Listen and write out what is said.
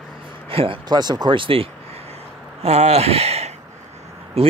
Plus, of course, the